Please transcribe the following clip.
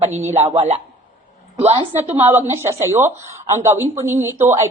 Paniniwala. Once na tumawag na siya sa'yo, ang gawin po ninyo ito ay